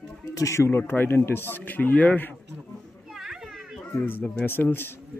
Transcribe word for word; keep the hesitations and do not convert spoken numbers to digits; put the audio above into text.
Trishul or trident is clear. Here's the vessels.